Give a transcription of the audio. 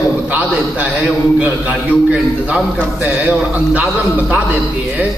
वो बता देता है, वो गाड़ियों का इंतज़ाम करता है और अंदाज़न बता देते हैं।